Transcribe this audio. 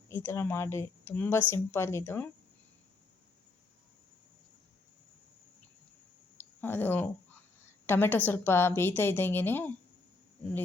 ಈ ಥರ ಮಾಡಿ, ತುಂಬ ಸಿಂಪಲ್ ಇದು. ಅದು ಟೊಮೆಟೊ ಸ್ವಲ್ಪ ಬೇಯ್ತಾ ಇದ್ದಂಗೆ.